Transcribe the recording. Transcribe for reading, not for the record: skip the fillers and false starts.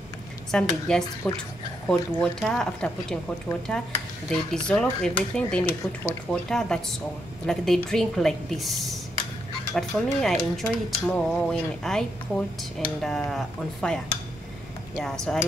Some they just put hot water. After putting hot water, they dissolve everything, then they put hot water, that's all. Like they drink like this. But for me, I enjoy it more when I put and on fire. Yeah, so I